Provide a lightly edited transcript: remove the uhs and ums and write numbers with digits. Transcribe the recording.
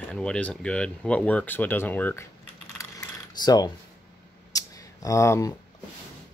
And what isn't good, what works, what doesn't work. So,